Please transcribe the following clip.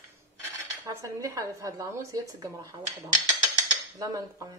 عارفه المليحه في هاد la mousse هي تسقم روحها وحدها بلا ما نبقاو.